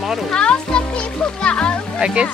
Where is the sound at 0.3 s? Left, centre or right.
Centre.